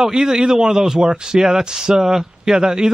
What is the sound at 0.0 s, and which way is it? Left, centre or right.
A man's voice, centre.